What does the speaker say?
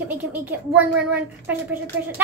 Get me, get me, get, run, run, run. Press it, press it, press it.